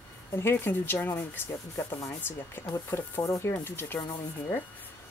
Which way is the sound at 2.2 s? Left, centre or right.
Left.